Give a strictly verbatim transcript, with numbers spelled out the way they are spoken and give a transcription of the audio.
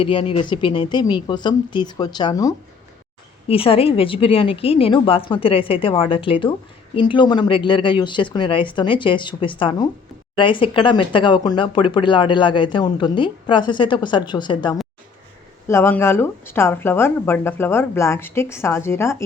బిర్యానీ రెసిపీని అయితే మీకోసం తీసుకొచ్చాను. ఈసారి వెజ్ బిర్యానీకి నేను బాస్మతి రైస్ అయితే వాడట్లేదు. ఇంట్లో మనం రెగ్యులర్గా యూస్ చేసుకునే రైస్తోనే చేసి చూపిస్తాను. రైస్ ఎక్కడా మెత్తగా అవ్వకుండా పొడి పొడిలాడేలాగా అయితే ఉంటుంది. ప్రాసెస్ అయితే ఒకసారి చూసేద్దాము. లవంగాలు, స్టార్ ఫ్లవర్, బండ flower, black stick, సాజీరా.